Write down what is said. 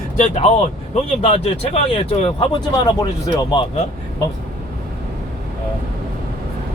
이제 형님 나 이제 최강에 저 화분 좀 하나 보내주세요. 막, 어? 막.